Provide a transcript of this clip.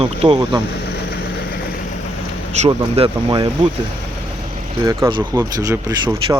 Того там, що там, де там має бути, то я кажу, хлопці, вже прийшов час.